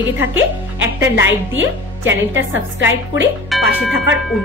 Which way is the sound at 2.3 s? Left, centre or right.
Right.